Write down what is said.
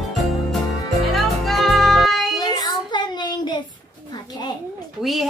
Hello guys! We're opening this packet. We